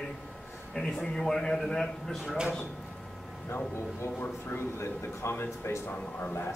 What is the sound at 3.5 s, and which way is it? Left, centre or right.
Speech, left.